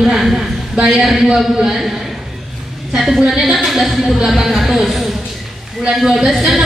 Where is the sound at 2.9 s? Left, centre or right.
Centre.